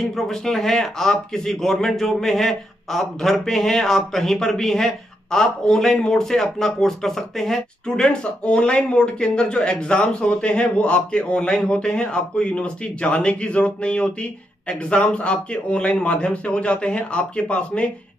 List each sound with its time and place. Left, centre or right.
0.0 s a man's voice: centre